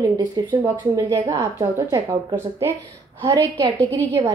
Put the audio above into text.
Link description box में मिल जाएगा, आप चाहो तो चेकआउट कर सकते हैं। हर एक कैटेगरी के बारे।